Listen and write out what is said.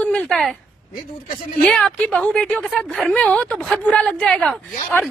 मिलता है। नहीं, दूध कैसे मिलेगा? ये आपकी बहू बेटियों के साथ घर में हो तो बहुत बुरा लग जाएगा। और।